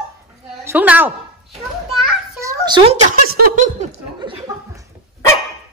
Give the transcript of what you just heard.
Xuống đâu? Xuống đó, xuống. Xuống cho xuống.